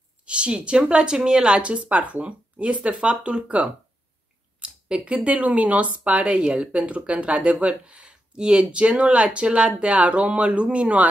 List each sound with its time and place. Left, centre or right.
0.2 s a woman's voice: right
4.6 s a sound: right
5.1 s a woman's voice: right